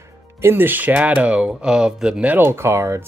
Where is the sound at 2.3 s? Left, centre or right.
Right.